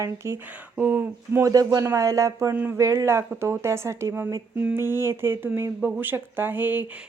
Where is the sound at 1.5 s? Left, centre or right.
Right.